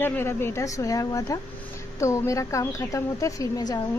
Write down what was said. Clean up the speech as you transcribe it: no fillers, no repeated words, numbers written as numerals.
मेरा बेटा सोया हुआ था, तो मेरा काम ख़त्म होता है फिर मैं जाऊँगी।